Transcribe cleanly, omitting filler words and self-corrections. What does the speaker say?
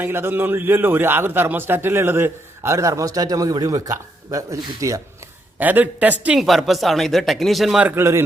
അതൊന്നും ഇല്ലല്ലോ. ഒരു തെർമോസ്റ്റാറ്റല്ലേ ഉള്ളത്. ആ ഒരു തെർമോസ്റ്റാറ്റ് നമുക്ക് ഇവിടെയും വെക്കാം, ഫിറ്റ് ചെയ്യാം. അതായത് ടെസ്റ്റിംഗ് പർപ്പസ് ആണ് ഇത്. ടെക്നീഷ്യന്മാർക്കുള്ളൊരു.